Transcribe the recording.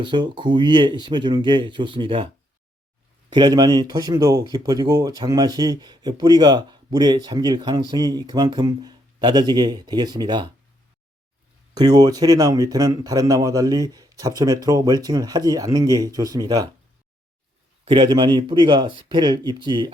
그 위에 심어주는 게 좋습니다. 그래야지만이 토심도 깊어지고 장마시 뿌리가 물에 잠길 가능성이 그만큼 낮아지게 되겠습니다. 그리고 체리나무 밑에는 다른 나무와 달리 잡초 매트로 멀칭을 하지 않는 게 좋습니다. 그래야지만이 뿌리가 습해를 입지